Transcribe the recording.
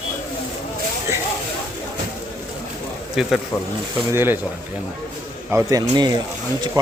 334 39,000 వేసారంట అన్నీ. కాకపోతే అన్నీ మంచి.